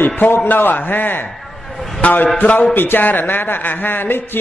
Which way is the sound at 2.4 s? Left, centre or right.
Left.